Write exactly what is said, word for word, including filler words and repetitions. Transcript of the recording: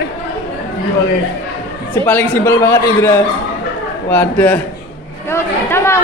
Si paling simpel banget Indra. Wadah. Yo, kita mau.